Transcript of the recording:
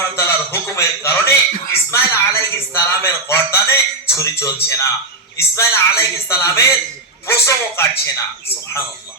তাআলার হুকুমের কারণে ইসমাইল আলাইহিস সালামের গর্দানে ছুরি চলছে না, ইসমাইল আলাইহিস সালামের পশমও কাটছে না। সুবহানাল্লাহ।